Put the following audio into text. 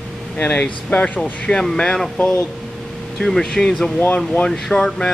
And a special shim manifold, two machines in one, one short